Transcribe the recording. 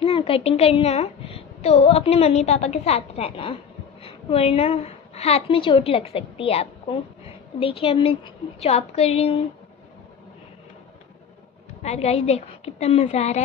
ना कटिंग करना तो अपने मम्मी पापा के साथ रहना, वरना हाथ में चोट लग सकती है आपको। देखिए अब मैं चॉप कर रही हूँ और गाइस देखो कितना मज़ा आ रहा है।